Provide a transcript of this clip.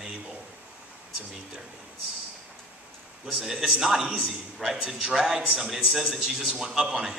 Unable to meet their needs. Listen, it's not easy, right, to drag somebody. It says that Jesus went up on a